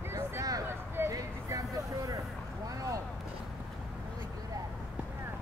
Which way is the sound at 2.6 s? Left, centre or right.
Right.